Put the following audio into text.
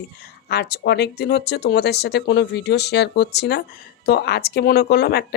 আজ অনেক দিন হচ্ছে তোমাদের সাথে কোনো ভিডিও শেয়ার করছি না, তো আজকে মনে করলাম একটা।